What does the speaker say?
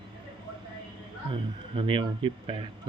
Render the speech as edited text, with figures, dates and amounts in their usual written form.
อันนี้องค์ที่ 8